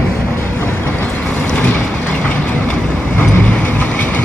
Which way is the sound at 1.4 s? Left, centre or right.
Left.